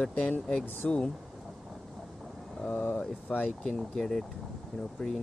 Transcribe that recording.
The 10x zoom, if I can get it, you know, pretty